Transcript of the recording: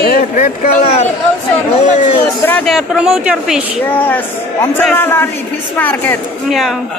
Red color. Also, too much good. Brother, promote your fish. Yes. Hamsalal Ali Fish Market. Yeah.